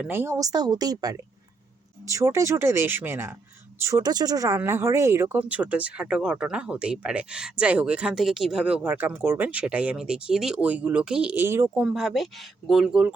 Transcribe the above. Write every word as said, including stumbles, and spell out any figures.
না, এই অবস্থা হতেই পারে। ছোটে ছোটে দেশ মে না, ছোটো ছোটো রান্নাঘরে এইরকম ছোটোখাটো ঘটনা হতেই পারে। যাই হোক, এখান থেকে কীভাবে ওভারকাম করবেন সেটাই আমি দেখিয়ে দিই। ওইগুলোকেই এইরকমভাবে গোল গোল।